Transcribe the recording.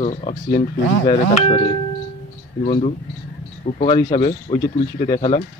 Oxygen পিউরিফায়ারের কাজ করে। কিন্তু বন্ধু, উপকার হিসাবে ওই যে তুলসীটা দেখালাম।